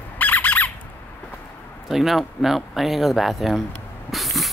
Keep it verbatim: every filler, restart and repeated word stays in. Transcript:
It's like, no, no, I gotta go to the bathroom.